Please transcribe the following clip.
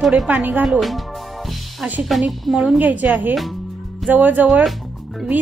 थोडे पाणी घालून अशी कणिक मळून घ्यायची आहे. जवळजवळ 20